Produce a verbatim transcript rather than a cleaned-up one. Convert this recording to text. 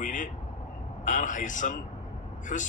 Aan haysan.